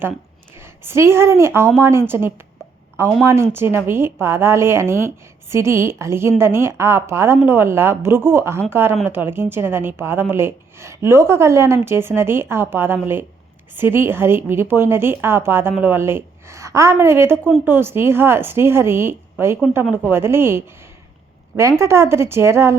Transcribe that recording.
శ్రీహరిని అవమానించినవి పాదాలే అని సిరి అలిగిందని, ఆ పాదముల వల్ల భృగువు అహంకారమును తొలగించినదని పాదములే, లోక కళ్యాణం చేసినది ఆ పాదములే, సిరి హరి విడిపోయినది ఆ పాదముల వల్లే. ఆమెను వెతుక్కుంటూ శ్రీహరి వైకుంఠమునకు వదిలి వెంకటాద్రి చేరాల.